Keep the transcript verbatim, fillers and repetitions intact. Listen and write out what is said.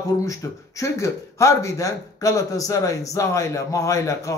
Kurmuştuk. Çünkü harbiden Galatasaray'ın Zaha'yla, Maha'yla,